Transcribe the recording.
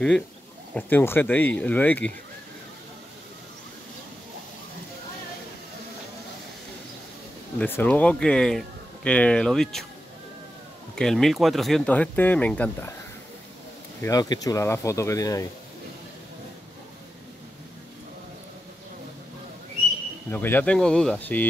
Sí, este es un GTI, el BX. Desde luego que lo dicho, que el 1400 este me encanta. Fijaos qué chula la foto que tiene ahí. Lo que ya tengo dudas, si